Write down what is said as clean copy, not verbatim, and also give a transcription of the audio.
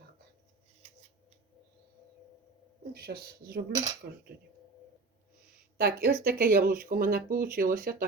Ну, зараз зроблю, покажу тоді. Так, і ось таке яблучко у мене вийшло. Так.